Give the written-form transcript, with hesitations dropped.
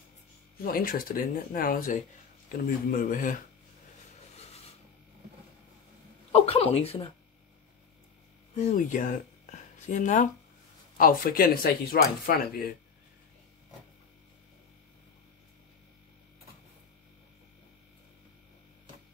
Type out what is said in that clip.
He's not interested in it now, is he? Gonna move him over here. Oh, come on, he's gonna... There we go. See him now? Oh, for goodness sake, he's right in front of you.